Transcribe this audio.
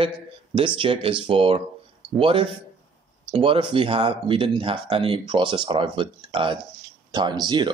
This check is for what if we didn't have any process arrive at time 0.